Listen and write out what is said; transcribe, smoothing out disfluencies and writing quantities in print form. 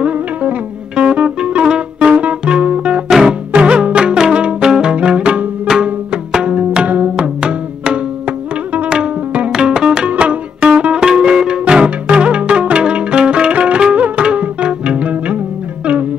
(no speech)